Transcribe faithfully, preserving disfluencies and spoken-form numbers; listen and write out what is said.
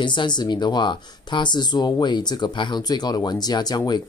前三十名的话，他是说为这个排行最高的玩家将为。